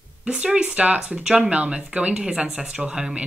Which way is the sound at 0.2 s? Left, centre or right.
Right.